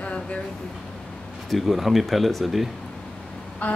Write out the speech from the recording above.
Very good. Still good. How many pellets a day?